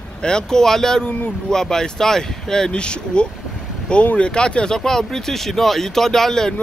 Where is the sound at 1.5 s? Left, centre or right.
Centre.